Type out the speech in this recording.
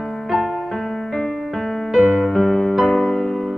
(no speech)